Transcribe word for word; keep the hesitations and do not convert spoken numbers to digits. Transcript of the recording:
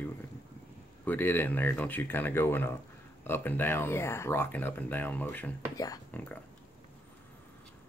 You put it in there, don't you kind of go in a up and down, Yeah. rocking up and down motion? Yeah. Okay.